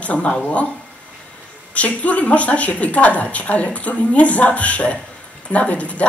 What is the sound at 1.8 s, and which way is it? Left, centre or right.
A woman's voice, left.